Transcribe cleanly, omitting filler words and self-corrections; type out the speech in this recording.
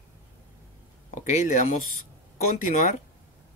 Ok, le damos continuar.